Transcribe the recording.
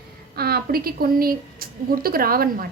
అప్పటికి కొన్ని గుర్తుకు రావన్నమాట.